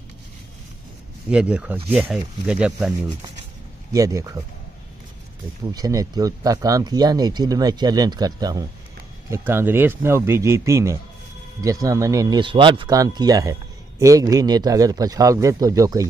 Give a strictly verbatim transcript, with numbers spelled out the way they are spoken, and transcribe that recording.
ये देखो, ये है गजब का न्यूज़। ये देखो, तो पूछने तो उतना काम किया नहीं, इसीलिए मैं चैलेंज करता हूँ कि कांग्रेस में और बीजेपी में जितना मैंने निस्वार्थ काम किया है, एक भी नेता अगर पछाड़ दे तो जो कहिए।